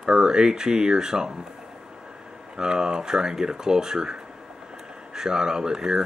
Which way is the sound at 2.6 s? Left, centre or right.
Right.